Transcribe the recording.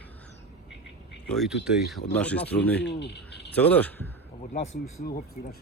No i tutaj od naszej strony. Co gŏdŏsz? Od lasu już sōm chłopcy nasi.